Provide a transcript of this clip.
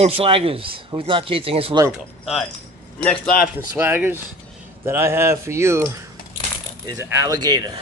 Swaggers, who's not chasing his Solanco. Alright, next option, Swaggers, that I have for you is alligator.